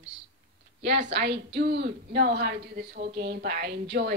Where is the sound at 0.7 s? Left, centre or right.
Right.